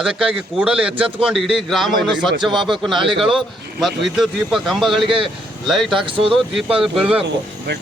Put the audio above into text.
ಅದಕ್ಕಾಗಿ ಕೂಡಲೇ ಎಚ್ಚೆತ್ಕೊಂಡು ಇಡೀ ಗ್ರಾಮವನ್ನು ಸ್ವಚ್ಛವಾಗಬೇಕು. ನಾಲೆಗಳು ಮತ್ತು ವಿದ್ಯುತ್ ದೀಪ ಕಂಬಗಳಿಗೆ ಲೈಟ್ ಹಾಕಿಸೋದು, ದೀಪ ಬೀಳಬೇಕು.